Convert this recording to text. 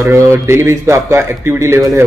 और daily base पे आपका एक्टिविटी लेवल है।